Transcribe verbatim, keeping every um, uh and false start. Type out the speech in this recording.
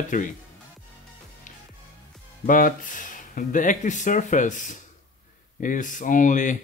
Battery. But the active surface is only